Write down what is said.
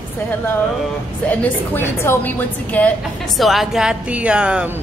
Say hello. And this queen told me what to get. So I got the